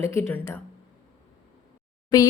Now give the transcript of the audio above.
കിട്ടും കേട്ടോ. അപ്പോൾ ഈ